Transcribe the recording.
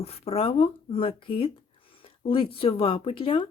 Вправо, накид, лицьова петля.